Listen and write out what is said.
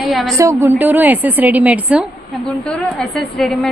So Guntur SS readymades. Guntur SS readymade.